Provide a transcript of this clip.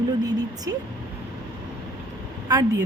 দিয়ে দিচ্ছি আর দিয়ে।